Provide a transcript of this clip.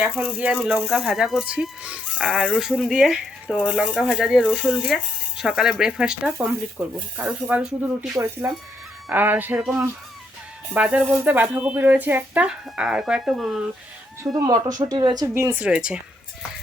এখন গিয়ে আমি লঙ্কা ভাজা করছি আর রসুন দিয়ে, তো লঙ্কা ভাজা দিয়ে রসুন দিয়ে সকালে ব্রেকফাস্টটা কমপ্লিট করব। কারণ সকালে শুধু রুটি করেছিলাম, আর সেরকম বাজার বলতে বাঁধাকপি রয়েছে একটা, আর কয়েকটা শুধু মটরশুঁটি রয়েছে, বিনস রয়েছে।